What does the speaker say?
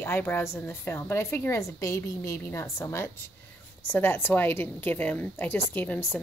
Eyebrows in the film, but I figure as a baby, maybe not so much. So that's why I didn't give him. I just gave him some